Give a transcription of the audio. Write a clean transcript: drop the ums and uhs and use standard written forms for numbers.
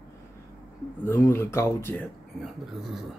人物的高洁，你看这个就是。